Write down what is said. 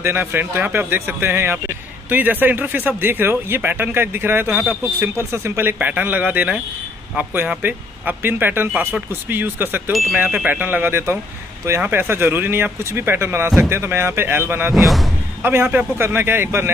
देना है फ्रेंड। तो यहाँ पे आप देख सकते हैं यहाँ पे तो ये जैसा इंटरफेस आप देख रहे हो ये पैटर्न का एक दिख रहा है। तो यहाँ पे आपको सिंपल सा सिंपल एक पैटर्न लगा देना है। आपको यहाँ पे आप pin pattern password कुछ भी यूज़ कर सकते हो। तो मैं यहाँ पे पैटर्न लगा देता हूँ। तो यहाँ पे ऐसा ज़रूरी नहीं है, आप कुछ भी पैटर्न बना सकते हैं। तो मैं यहाँ पे एल बना दिया हूँ। अब यहाँ पे आपको करना क्या है, एक बार।